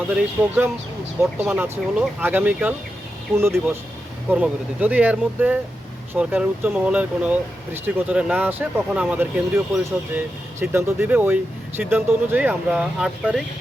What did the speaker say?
আমাদের এই প্রোগ্রাম বর্তমান আছে হলো আগামীকাল পূর্ণ দিবস কর্মবিরতি। যদি এর মধ্যে সরকারের উচ্চ মহলের কোনো দৃষ্টিগোচরে না আসে, তখন আমাদের কেন্দ্রীয় পরিষদ যে সিদ্ধান্ত দিবে ওই সিদ্ধান্ত অনুযায়ী আমরা 8 তারিখ।